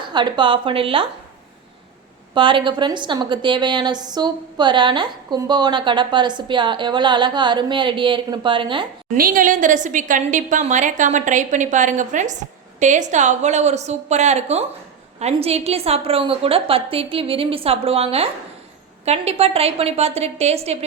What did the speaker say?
அடுப்பை ஆஃப் பண்ணிடலாம். பாருங்கள் ஃப்ரெண்ட்ஸ், நமக்கு தேவையான சூப்பரான கும்பகோணம் கடப்பா ரெசிபி எவ்வளோ அழகாக அருமையாக ரெடியாக இருக்குன்னு பாருங்கள். நீங்களும் இந்த ரெசிபி கண்டிப்பாக மறக்காமல் ட்ரை பண்ணி பாருங்கள் ஃப்ரெண்ட்ஸ். டேஸ்ட் அவ்வளோ ஒரு சூப்பராக இருக்கும். 5 இட்லி சாப்பிட்றவங்க கூட 10 இட்லி விரும்பி சாப்பிடுவாங்க. கண்டிப்பாக ட்ரை பண்ணி பார்த்துட்டு டேஸ்ட் எப்படி.